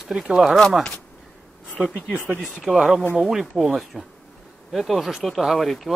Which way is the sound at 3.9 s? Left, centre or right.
Centre.